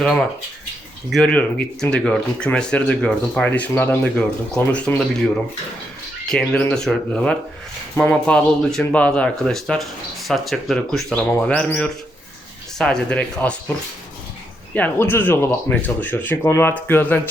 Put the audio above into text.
Ama görüyorum, gittim de gördüm, kümesleri de gördüm, paylaşımlardan da gördüm, konuştum da biliyorum. Kendilerinde söyledikleri var. Mama pahalı olduğu için bazı arkadaşlar satacakları kuşlara mama vermiyor. Sadece direkt aspur. Yani ucuz yolla bakmaya çalışıyor. Çünkü onu artık gözden